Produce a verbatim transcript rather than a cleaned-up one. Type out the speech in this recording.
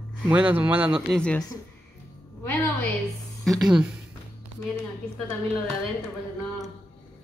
Buenas o malas noticias. Bueno, pues miren, aquí está también lo de adentro, pues no.